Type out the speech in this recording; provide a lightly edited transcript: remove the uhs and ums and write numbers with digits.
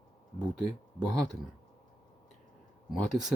Бути багатими, мати все.